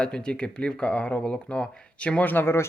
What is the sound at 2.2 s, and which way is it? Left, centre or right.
Speech, left.